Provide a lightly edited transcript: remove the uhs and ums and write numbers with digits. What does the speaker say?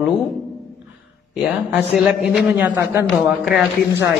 Ya, hasil lab ini menyatakan bahwa kreatin saya